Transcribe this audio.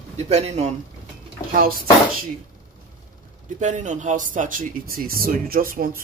Depending on how starchy it is. So you just want